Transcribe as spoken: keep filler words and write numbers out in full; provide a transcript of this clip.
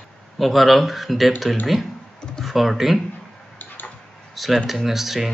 Overall depth will be fourteen, slab thickness three.